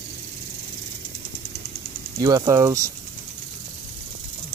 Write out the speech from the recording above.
UFOs.